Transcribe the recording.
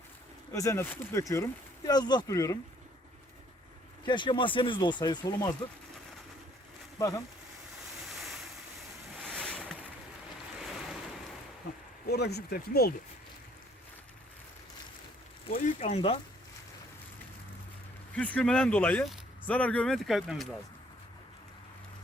Özenle tutup döküyorum. Biraz uzak duruyorum. Keşke maskemiz de olsaydı, solumazdık. Bakın. Orada küçük bir tepkim oldu. O ilk anda püskürmeden dolayı zarar görmeye dikkat etmemiz lazım.